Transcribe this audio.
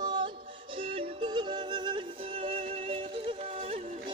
Bülbül, bülbül.